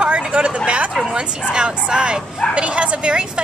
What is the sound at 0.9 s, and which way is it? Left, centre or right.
A woman's voice, right.